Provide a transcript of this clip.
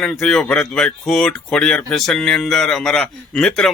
આનંદ થયો. ભરતભાઈ ખૂટ ખોડિયાર ફેશનની અંદર અમારા મિત્ર.